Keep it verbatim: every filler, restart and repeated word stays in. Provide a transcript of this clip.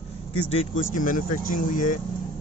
किस डेट को इसकी मैन्युफैक्चरिंग हुई है।